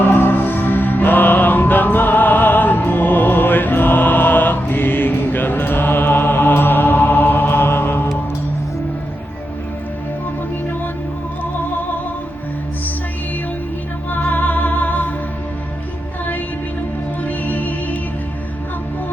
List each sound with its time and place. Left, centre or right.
0.0 s music: left
14.2 s music: left
17.2 s music: left